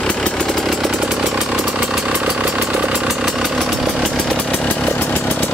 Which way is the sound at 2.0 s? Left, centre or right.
Centre.